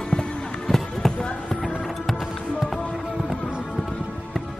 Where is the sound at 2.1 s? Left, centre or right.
Centre.